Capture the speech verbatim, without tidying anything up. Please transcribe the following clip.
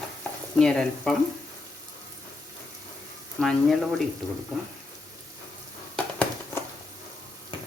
ഇനി ഒരല്പം മഞ്ഞൾ പൊടി ഇട്ട് കൊടുക്കും.